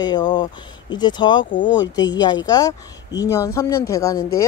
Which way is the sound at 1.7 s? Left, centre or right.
Left.